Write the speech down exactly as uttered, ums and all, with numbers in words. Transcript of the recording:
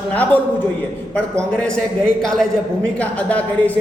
ના બોલવું જોઈએ, પણ કોંગ્રેસે ગઈકાલે જે ભૂમિકા અદા કરી છે.